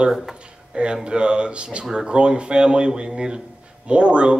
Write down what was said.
And since we were a growing family, we needed more room.